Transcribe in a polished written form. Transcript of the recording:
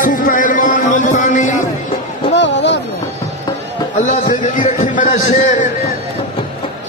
पहलवान मुल्तानी, अल्लाह जिंदगी रखी मेरा शेर।